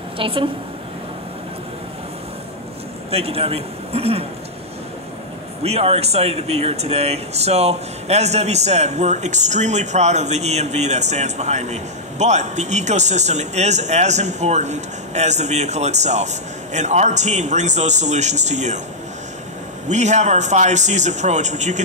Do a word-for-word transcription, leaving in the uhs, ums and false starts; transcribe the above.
Jason? Thank you, Debbie. We are excited to be here today. So, as Debbie said, we're extremely proud of the E M V that stands behind me, but the ecosystem is as important as the vehicle itself, and our team brings those solutions to you. We have our five C's approach, which you can